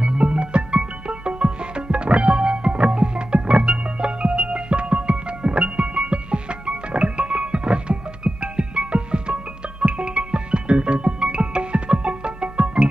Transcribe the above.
(no speech)